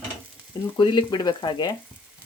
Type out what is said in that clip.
ಇದನ್ನು ಕುದಿಲಿಕ್ಕೆ ಬಿಡಬೇಕು ಹಾಗೆ.